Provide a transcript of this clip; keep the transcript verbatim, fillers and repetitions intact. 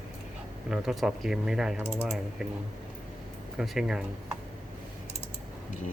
เราทดสอบเกมไม่ได้ครับ เพราะว่ามันเป็นเครื่องใช้งาน